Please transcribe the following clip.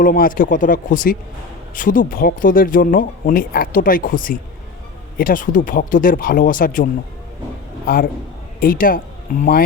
মা আজকে কতটা খুশি, শুধু ভক্তদের জন্য উনি এতটাই খুশি, এটা শুধু ভক্তদের ভালোবাসার জন্য। আর এইটা মায়ের।